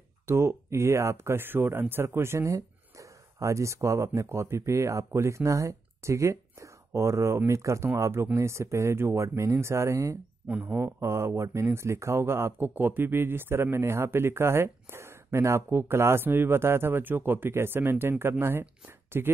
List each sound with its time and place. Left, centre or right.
0.3 s speech: right
10.5 s speech: right